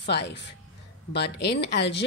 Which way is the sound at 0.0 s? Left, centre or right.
Left.